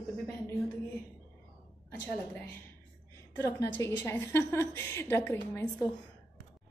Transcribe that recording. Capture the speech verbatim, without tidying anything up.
ऊपर भी पहन रही हूँ तो ये अच्छा लग रहा है, तो रखना चाहिए शायद। रख रही हूँ मैं इसको।